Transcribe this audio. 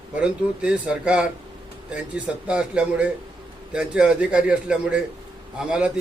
परंतु ते सरकार, त्यांची सत्ता असल्यामुळे, त्यांचे अधिकारी असल्यामुळे आम्हाला ती.